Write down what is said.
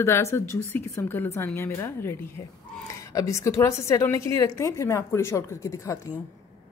मज़ेदार सा जूसी किस्म का लज़ानिया मेरा रेडी है। अब इसको थोड़ा सा सेट होने के लिए रखते हैं, फिर मैं आपको डिश आउट करके दिखाती हूँ।